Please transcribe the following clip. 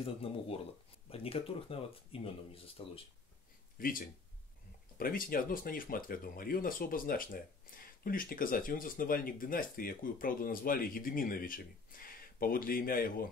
Аднаму горла. Ад некаторых нават імёнаў не засталося. Віцень. Пра Віценя адносна не шмат вядома, але ён асоба значная. Ну, лішне казаць, ён заснавальнік дынастыі, якую, праўда, назвалі Гедымінавічамі. Паводле імя яго.